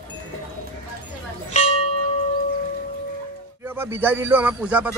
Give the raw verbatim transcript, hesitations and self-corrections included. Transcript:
পৰা বিদায় দিলোঁ। আমাৰ পূজা পাতল।